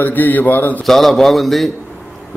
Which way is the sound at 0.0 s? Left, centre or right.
Left.